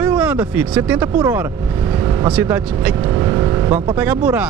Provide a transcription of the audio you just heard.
Anda, filho, 70 por hora. Uma cidade... Eita. Vamos pra pegar buraco.